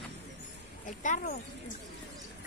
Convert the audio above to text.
El tarro.